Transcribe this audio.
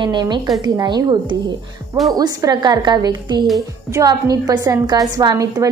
लेने में कठिनाई होती है। वह उस प्रकार का व्यक्ति है जो अपनी पसंद का स्वामित्व।